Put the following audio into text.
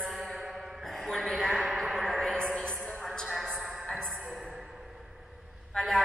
Volverá como lo habéis visto marcharse al cielo. Palabra.